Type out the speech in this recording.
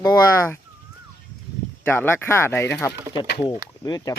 บ่ว่า จะราคาใดนะครับ จะถูกหรือจะ